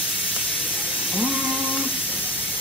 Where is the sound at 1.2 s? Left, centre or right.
Right.